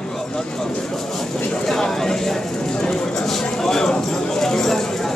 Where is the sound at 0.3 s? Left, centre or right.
Centre.